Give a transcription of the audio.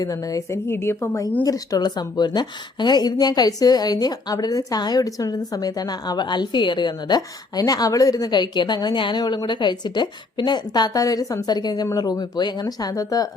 തന്നു ഗൈസ്. എനിക്ക് ഇടിയപ്പം ഭയങ്കര ഇഷ്ടമുള്ള സംഭവമായിരുന്നു. അങ്ങനെ ഇത് ഞാൻ കഴിച്ച് കഴിഞ്ഞ് അവിടെ ഇരുന്ന് ചായ കുടിച്ചുകൊണ്ടിരുന്ന സമയത്താണ് അൽഫി കയറി വന്നത്. അതിനെ അവളും ഇരുന്ന് കഴിക്കുകയായിരുന്നു. അങ്ങനെ ഞാനും അവളും കൂടെ കഴിച്ചിട്ട് പിന്നെ താത്താരുമായിട്ട് സംസാരിക്കാൻ നമ്മൾ റൂമിൽ പോയി. അങ്ങനെ ശാന്താത്ത